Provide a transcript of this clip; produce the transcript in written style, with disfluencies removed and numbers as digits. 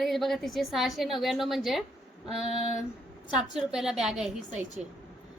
हे बघा, तिचे 699 म्हणजे 700 रुपयाला बॅग आहे ही सईची.